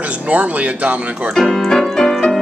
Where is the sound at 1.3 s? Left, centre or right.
Centre.